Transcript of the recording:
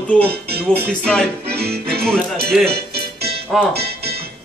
Nouveau freestyle. Écoute, yeah. 1.